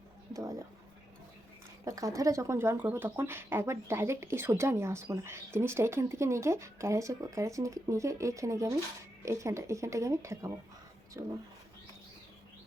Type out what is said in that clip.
দেওয়া যাক। কাঁথাটা যখন জয়েন করবো তখন একবার ডাইরেক্ট এই সোজা নিয়ে আসবো না, জিনিসটা এইখান থেকে নিয়ে গিয়ে ক্যারেচে নিয়ে গিয়ে এইখানে গিয়ে আমি এইখানটাকে আমি ঠেকাবো। চলুন।